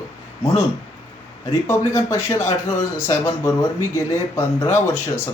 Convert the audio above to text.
म्हणून रिपब्लिकन पक्ष आठवले साहेबांबरोबर मी गेले 15 वर्ष.